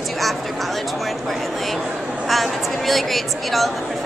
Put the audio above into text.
Do after college, more importantly. It's been really great to meet all of the